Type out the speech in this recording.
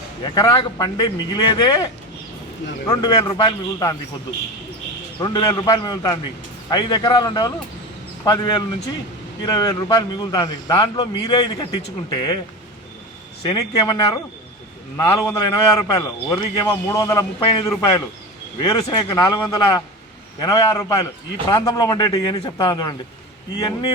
ఎకరాకు పండే మిగిలేదే 2,000 రూపాయలు మిగులుతుంది. పొద్దు 2,000 రూపాయలు మిగులుతుంది. 5 ఎకరాలు ఉండేవాళ్ళు 10,000 నుంచి 20,000 రూపాయలు మిగులుతుంది. దాంట్లో మీరే ఇది కట్టించుకుంటే శనగకి ఏమన్నారు 486 రూపాయలు, వర్రికి ఏమో 338 రూపాయలు, వేరుశనగకు 486 రూపాయలు. ఈ ప్రాంతంలో పండేటి ఇవన్నీ చెప్తాను చూడండి. ఇవన్నీ.